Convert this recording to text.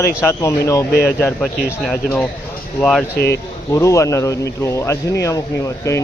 તારીખ 7મો મહિનો 2025ને આજનો વાર છે ગુરુવારના રોજ. મિત્રો, આજની આવકની વાત કરીએ.